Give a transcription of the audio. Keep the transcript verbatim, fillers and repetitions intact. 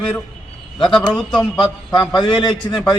మీరు గత ప్రభుత్వం ప- ప- పదివేలే ఇచ్చింది, పది.